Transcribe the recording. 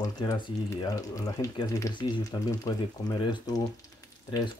Cualquiera, así, la gente que hace ejercicio también puede comer esto 3,